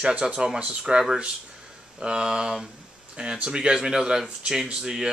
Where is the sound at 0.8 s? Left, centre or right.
Centre.